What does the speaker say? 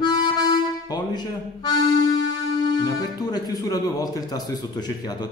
Pollice in apertura e chiusura due volte il tasto di sottocerchiato.